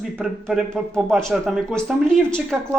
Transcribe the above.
Побачила там якогось там лівчика.